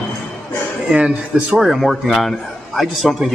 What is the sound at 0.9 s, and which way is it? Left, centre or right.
Speech, centre.